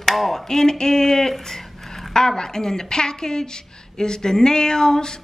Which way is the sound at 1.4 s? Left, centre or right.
Centre.